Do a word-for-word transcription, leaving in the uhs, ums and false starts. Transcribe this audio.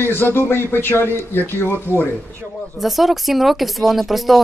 Задуми і печалі, як і його твори. За сорок сім років свого непростого.